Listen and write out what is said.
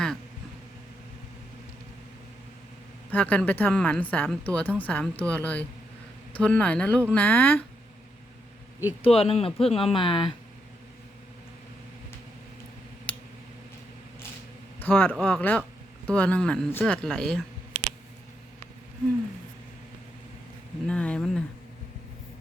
ก พากันไปทำหมันสามตัวทั้งสามตัวเลย ทนหน่อยนะลูกนะ อีกตัวหนึ่งนะเพิ่งเอามา ถอดออกแล้ว ตัวหนึ่งนั่นเลือดไหล นายมันนะ